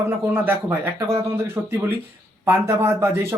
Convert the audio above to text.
ভাবনা করো না। দেখো ভাই, একটা কথা তোমাদেরকে সত্যি বলি, পান্তা ভাত বা যেই সব।